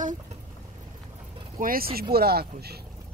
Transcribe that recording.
Com esses buracos.